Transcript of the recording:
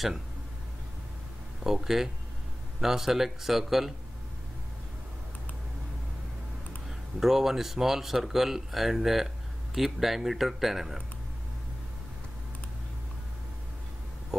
Okay, now select circle, draw one small circle and keep diameter 10 mm.